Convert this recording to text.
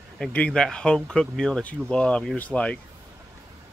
And getting that home-cooked meal that you love, you're just like,